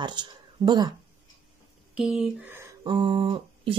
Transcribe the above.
बघा की.